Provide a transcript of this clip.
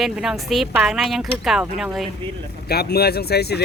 เป็นพี่น้อง สีปากนางยังคือเก่าพี่น้องเอ้ย กลับเมือสงสัยสิ